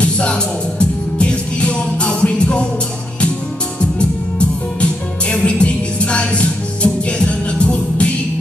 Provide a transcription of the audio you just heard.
Samo, Qu'est-ce on Aringo. Everything is nice, together in a good beat.